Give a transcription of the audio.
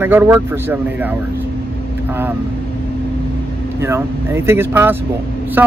I go to work for 7-8 hours. You know, anything is possible. So.